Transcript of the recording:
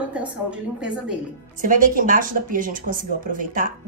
Manutenção de limpeza dele. Você vai ver que embaixo da pia a gente conseguiu aproveitar.